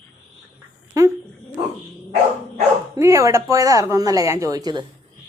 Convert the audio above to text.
നീ എവിടെ പോയതായിരുന്നെന്നല്ലേ ഞാൻ ചോദിച്ചത്.